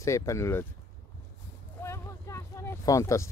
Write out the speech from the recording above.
Szépen ülöd. Olyan mozgás van, Fantasztikus.